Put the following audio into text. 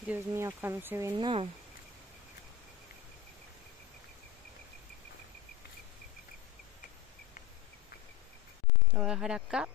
Dios mío, acá no se ve nada. Lo voy a dejar acá.